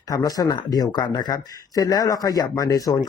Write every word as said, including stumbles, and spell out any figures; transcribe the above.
ทำลักษณะเดียวกันนะครับ เสร็จแล้วเราขยับมาในโซน